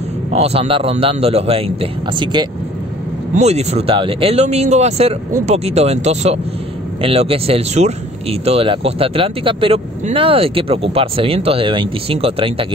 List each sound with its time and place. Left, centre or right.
0.3 s speech: right